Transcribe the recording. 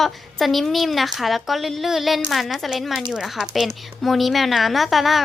จะนิ่มๆนะคะ แล้วก็ลื่นๆเล่นมันน่าจะเล่นมันอยู่นะคะ เป็นโมนิแมวน้ำหน้าตาน่า